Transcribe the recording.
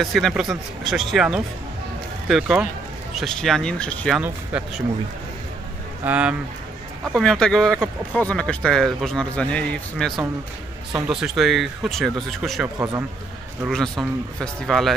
Jest 1% chrześcijanów tylko. Chrześcijanin, chrześcijanów, jak to się mówi. A pomimo tego obchodzą jakoś te Boże Narodzenie i w sumie są dosyć tutaj hucznie, dosyć hucznie obchodzą. Różne są festiwale.